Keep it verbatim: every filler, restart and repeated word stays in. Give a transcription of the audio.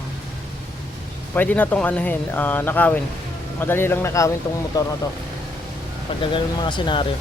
Pwede na tong anuhin, ah, nakawin. Madali lang nakawin tong motor na to. Pagka ganun mga senaryo.